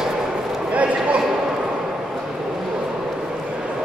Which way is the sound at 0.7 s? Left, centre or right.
Right.